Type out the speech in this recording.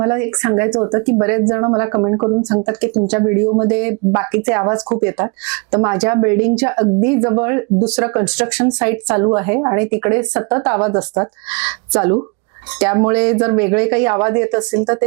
मला एक सांगायचं होतं की बरेच जण मला कमेंट करून सांगतात की तुमच्या व्हिडिओमध्ये बाकीचे आवाज खूप येतात. तर माझ्या बिल्डिंगच्या अगदी जवळ दुसरं कन्स्ट्रक्शन साईट चालू आहे आणि तिकडे सतत आवाज असतात चालू. त्यामुळे जर वेगळे काही आवाज येत असतील तर ते.